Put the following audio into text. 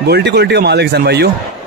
गोल्टी quality का माल है किसान भाइयों।